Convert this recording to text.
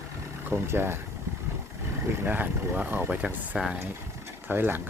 คงจะ วิ่งแล้วหันหัวออกไปทางซ้าย ถอยหลัง